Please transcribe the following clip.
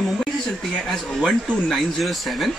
मुंबई से चलती है एज 12907।